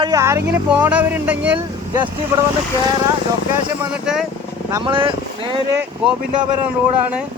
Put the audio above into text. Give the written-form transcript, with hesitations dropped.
ആരെങ്കിലും പോണവരുണ്ടെങ്കിൽ ജസ്റ്റ് ഇവിടെ വന്ന് കയറാം. ലൊക്കേഷൻ വന്നിട്ട് നമ്മൾ നേരെ ഗോവിന്ദപുരം റോഡാണ്.